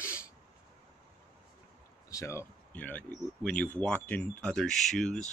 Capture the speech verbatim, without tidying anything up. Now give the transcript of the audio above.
So, you know, when you've walked in others' shoes,